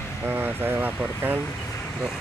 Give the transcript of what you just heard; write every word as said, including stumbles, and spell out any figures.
Uh, saya laporkan untuk.